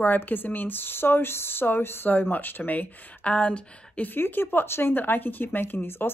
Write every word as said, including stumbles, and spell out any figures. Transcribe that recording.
Because it means so, so, so much to me. And if you keep watching, then I can keep making these awesome